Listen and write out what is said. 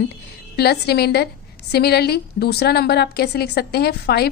Plus remainder. Similarly दूसरा number आप कैसे लिख सकते हैं, 5।